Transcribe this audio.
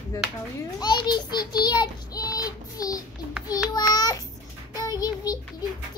Is that how you? A B C D F G G X W V.